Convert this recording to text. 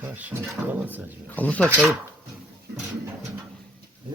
Saç, kalın saç. Kalın saç tabii.